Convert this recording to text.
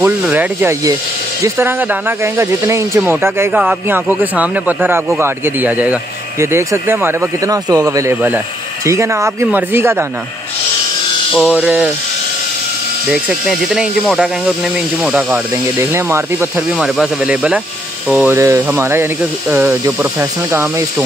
Full red चाहिए, जिस तरह का दाना कहेंगे, जितने इंच मोटा कहेगा, आपकी आंखों के सामने पत्थर आपको काट के दिया जाएगा। ये देख सकते हैं हमारे पास कितना स्टॉक अवेलेबल है, ठीक है ना, आपकी मर्ज़ी का दाना। और देख सकते हैं जितने इंच मोटा कहेंगे उतने में इंच मोटा काट देंगे। देख लें मारुति पत्थर भी हमारे पास अवेलेबल है। और हमारा यानी कि जो प्रोफेशनल काम है स्टोन।